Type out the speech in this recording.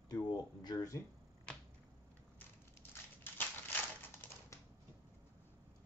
Dual jersey.